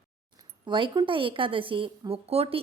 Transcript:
Vaikuntha Ekadashi Mukkoti.